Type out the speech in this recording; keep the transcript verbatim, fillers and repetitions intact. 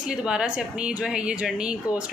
इसलिए दोबारा से अपनी जो है ये जर्नी को।